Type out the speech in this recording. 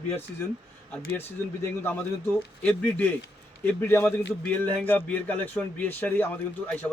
বিয়ের সিজন, আর বিয়ের সিজন বিদে কিন্তু আমাদের কিন্তু এভরিডে আমাদের কিন্তু বিয়ের লেহেঙ্গা, বিয়ের কালেকশন, বিয়ের শাড়ি আমাদের কিন্তু আইসা।